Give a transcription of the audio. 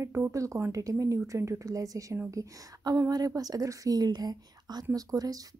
Total quantity में nutrient utilisation होगी। अब हमारे पास अगर फील्ड है, अत मज कोर।